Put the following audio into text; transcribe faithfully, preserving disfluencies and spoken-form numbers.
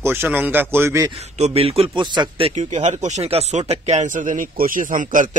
Question होगा कोई भी तो बिल्कुल पूछ सकते हैं, क्योंकि हर क्वेश्चन का सौ टक्के आंसर देने की कोशिश हम करते।